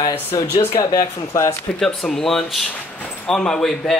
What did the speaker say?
Guys, so just got back from class, picked up some lunch on my way back.